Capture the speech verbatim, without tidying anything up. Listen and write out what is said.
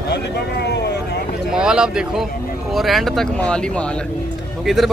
ये माल आप देखो और एंड तक माल ही माल है इधर।